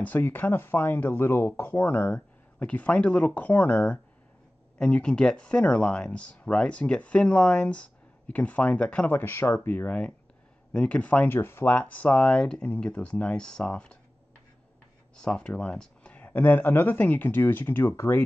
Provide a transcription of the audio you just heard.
So you kind of find a little corner, like you find a little corner and you can get thinner lines, right? So you can get thin lines, you can find that kind of like a Sharpie, right? Then you can find your flat side and you can get those nice softer lines. And then another thing you can do is you can do a gradient.